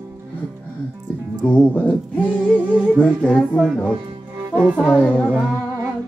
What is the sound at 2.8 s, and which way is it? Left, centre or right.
Music, centre.